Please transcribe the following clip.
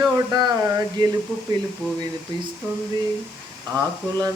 చోట గెలుపు పిలుపు వినిపిస్తుంది. ఆకుల.